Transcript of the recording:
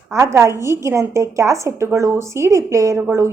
ಆಗ ಈಗಿನಂತೆ ಕ್ಯಾಸೆಟ್ಟುಗಳು, CD ಪ್ಲೇಯರುಗಳು.